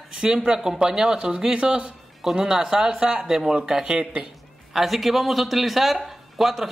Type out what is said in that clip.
Siempre acompañaba sus guisos con una salsa de molcajete. Así que vamos a utilizar 4